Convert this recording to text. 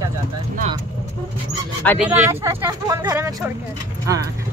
जाता है ना। देखिए आज first time phone घर में छोड़ के। हाँ।